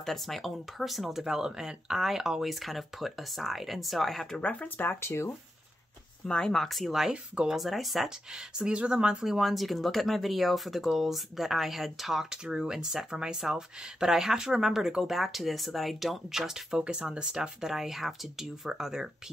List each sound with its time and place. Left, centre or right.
0.0 s speech: centre
4.4 s speech: centre
4.8 s speech: left
6.2 s speech: centre
7.6 s speech: centre